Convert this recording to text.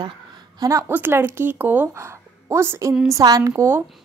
है ना, उस लड़की को, उस इंसान को।